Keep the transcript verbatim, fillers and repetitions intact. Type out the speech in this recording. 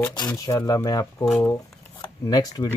इंशाल्लाह मैं आपको नेक्स्ट वीडियो।